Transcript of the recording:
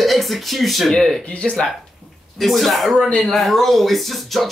The execution. Yeah, he's just like, it's just like running like, bro, it's just judge.